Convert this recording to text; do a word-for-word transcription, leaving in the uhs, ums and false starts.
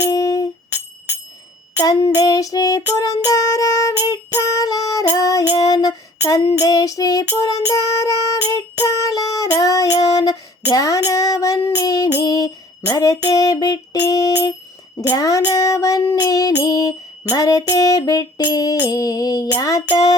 ತಂದೆ ಶ್ರೀ ಪುರಂದರ ವಿಠಲರಾಯನ, ತಂದೆ ಶ್ರೀ ಪುರಂದರ ವಿಠಲರಾಯನ ಧ್ಯಾನವನ್ನೇ ನೀ ಮರೆತೇ ಬಿಟ್ಟಿ, ಧ್ಯಾನವನ್ನೇ ನೀ ಮರೆತೇ ಬಿಟ್ಟಿ. ಯಾತ.